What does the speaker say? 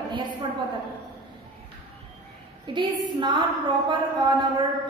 నీరసపడిపోతారు. It is not proper on our.